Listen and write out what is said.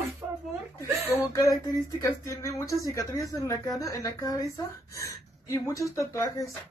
Por favor. Como características tiene muchas cicatrices en la cara, en la cabeza y muchos tatuajes.